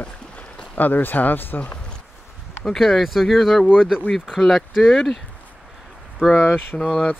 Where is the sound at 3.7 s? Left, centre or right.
Centre.